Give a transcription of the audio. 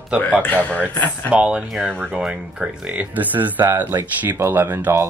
The fuck ever. It's small in here and we're going crazy. This is that like cheap $11